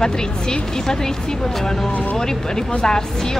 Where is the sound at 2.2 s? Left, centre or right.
Left.